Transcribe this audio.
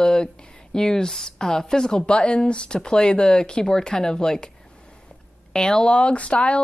To use physical buttons to play the keyboard kind of like analog style.